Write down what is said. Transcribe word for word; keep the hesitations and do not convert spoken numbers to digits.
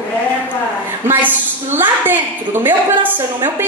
Mas lá dentro, no meu coração, no meu